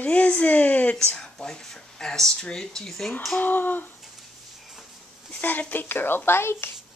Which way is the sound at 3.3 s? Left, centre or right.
Left.